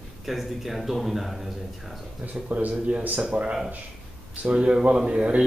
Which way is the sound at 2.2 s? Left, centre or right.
Right.